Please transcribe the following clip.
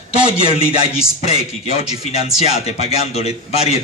Toglierli dagli sprechi che oggi finanziate pagando le varie